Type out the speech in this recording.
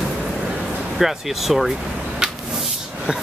Gracias, sorry.